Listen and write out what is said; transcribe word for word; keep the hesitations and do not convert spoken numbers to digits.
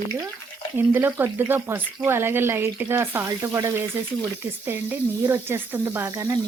ఇందులో కొద్దిగా పసుపు అలాగే లైట్గా సాల్ట్ కూడా వేసేసి ఉడికిస్తే అండి నీరు వచ్చేస్తుంది బాగానే.